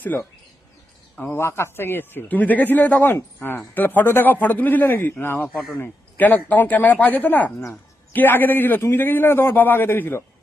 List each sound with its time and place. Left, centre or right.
0.1 s a man's voice: left